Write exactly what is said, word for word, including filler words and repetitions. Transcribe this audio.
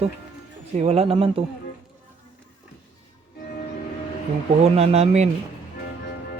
To. Kasi wala naman to. Yung puhunan namin.